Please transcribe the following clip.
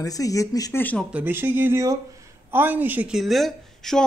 75.5'e geliyor. Aynı şekilde şu